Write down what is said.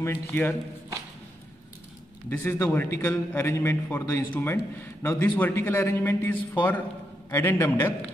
Here, this is the vertical arrangement for the instrument. Now this vertical arrangement is for addendum depth.